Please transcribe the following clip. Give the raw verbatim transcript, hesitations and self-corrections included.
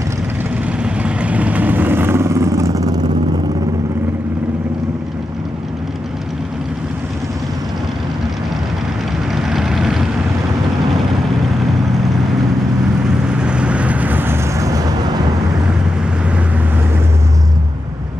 (no speech)